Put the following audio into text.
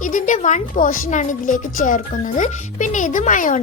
ഇതിന്റെ 1 പോർഷനാണ് ഇതിലേക്ക് ചേർക്കുന്നത്. പിന്നെ ഇത്.